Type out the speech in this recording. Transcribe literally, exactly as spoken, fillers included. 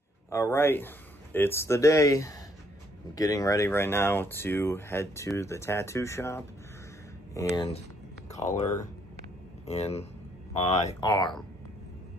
All right, it's the day. I'm getting ready right now to head to the tattoo shop and color in my arm.